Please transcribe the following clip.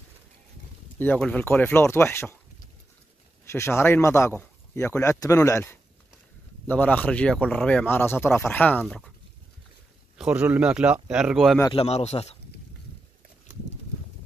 ياكل في الكوليفلور توحشو شي شهرين ما ضاقو، ياكل على التبن والعلف. دابا راه خرج ياكل الربيع مع راساتو، راه فرحان درك. يخرجوا للماكله يعرقوها ماكله مع راساتو.